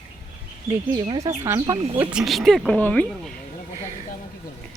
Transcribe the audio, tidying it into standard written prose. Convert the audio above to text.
দেখি ওখানে সব স্নান ফান করছি, কি দেখবো আমি।